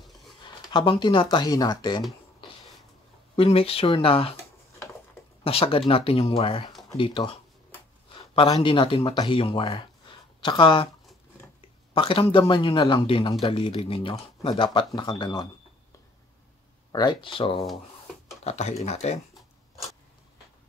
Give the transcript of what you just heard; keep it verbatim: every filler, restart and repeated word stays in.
Habang tinatahi natin, we'll make sure na nasagad natin yung wire dito para hindi natin matahi yung wire. Tsaka, pakiramdaman nyo na lang din ang daliri ninyo na dapat nakaganon. Alright, so tatahiin natin.